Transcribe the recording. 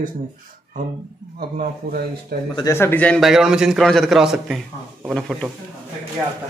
इसमें हम अपना पूरा स्टाइल, मतलब जैसा डिजाइन बैकग्राउंड में चेंज करवाना चाहते करवा सकते हैं। हाँ। अपना फोटो। क्या आता।